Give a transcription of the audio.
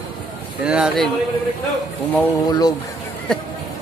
Tingnan natin kung mahuhulog.